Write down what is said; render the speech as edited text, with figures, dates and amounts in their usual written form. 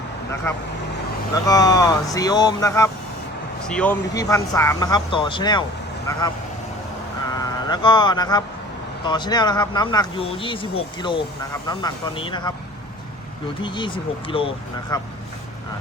นะครับ แล้วก็4โอห์มนะครับ4โอห์มอยู่ที่1,300นะครับต่อ channel นะครับ แล้วก็นะครับ ต่อ channel นะครับ น้ำหนักอยู่ 26 กิโลนะครับ น้ำหนักตอนนี้นะครับ อยู่ที่ 26 กิโลนะครับ